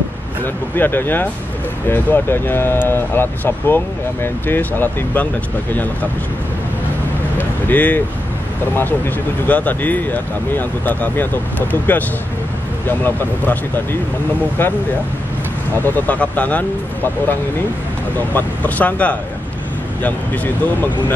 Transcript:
Dengan bukti adanya, yaitu adanya alat isap bong, ya, mencis, alat timbang dan sebagainya lengkap di situ. Ya, jadi termasuk di situ juga tadi ya, kami, anggota kami atau petugas yang melakukan operasi tadi menemukan ya atau tertangkap tangan 4 orang ini atau 4 tersangka ya, yang di situ